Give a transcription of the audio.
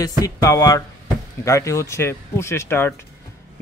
Seat পাওয়ার, গাড়িটি হচ্ছে push start.